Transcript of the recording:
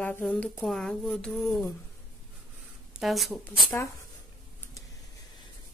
Lavando com a água das roupas, tá?